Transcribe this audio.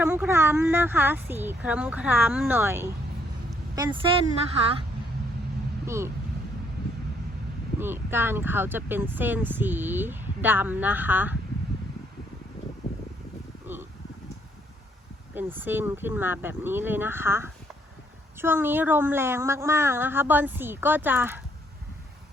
คล้ำๆนะคะ สีคล้ำๆหน่อย เป็นเส้นนะคะ นี่ ก้านเขาจะเป็นเส้นสีดำนะคะ นี่ เป็นเส้นขึ้นมาแบบนี้เลยนะคะ ช่วงนี้ลมแรงมากๆนะคะ บอนสีก็จะ